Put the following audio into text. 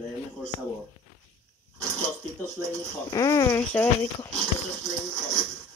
Dé mejor sabor. Tostitos Flaming Hot. Se ve rico. Cheetos Flaming Hot.